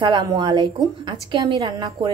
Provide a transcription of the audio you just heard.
আসসালামু আলাইকুম। আজকে আমি রান্না করে